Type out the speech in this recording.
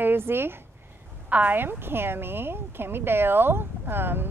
Daisy. I am Cami Dale.